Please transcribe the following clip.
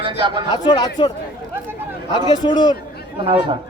हात सोड, हात सोड, हात घे सोडून. नाव सांग.